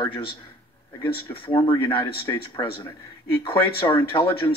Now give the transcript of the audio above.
Charges against a former United States president, equates our intelligence.